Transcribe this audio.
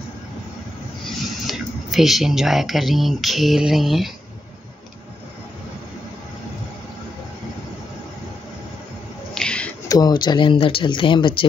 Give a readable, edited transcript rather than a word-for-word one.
Fish enjoy कर रही हैं, खेल रही हैं। तो चले अंदर चलते हैं, बच्चे।